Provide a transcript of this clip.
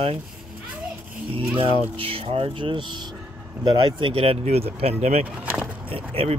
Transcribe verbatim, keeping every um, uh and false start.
He now charges, but I think it had to do with the pandemic. Everybody.